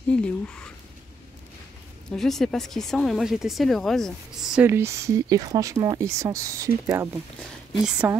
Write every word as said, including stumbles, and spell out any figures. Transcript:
Il est où? Je sais pas ce qu'il sent, mais moi j'ai testé le rose. Celui-ci, et franchement, il sent super bon. Il sent.